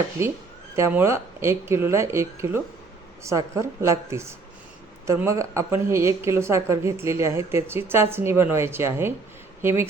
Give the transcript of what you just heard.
आपली, त्यामुळं 1 किलोला 1 किलो साखर लागतीच. तर मग आपण हे 1 किलो साखर घेतलेली आहे, त्याची चाचणी बनवायची आहे. हे.